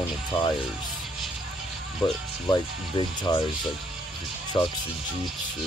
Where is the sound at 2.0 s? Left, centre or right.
Centre.